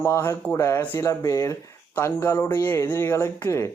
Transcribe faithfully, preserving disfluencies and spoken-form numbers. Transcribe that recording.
கூட சில பேர் தங்களுடைய எதிரிகளுக்கு.